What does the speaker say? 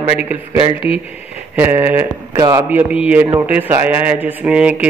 Medical faculty का अभी अभी ये नोटिस आया है, जिसमें कि।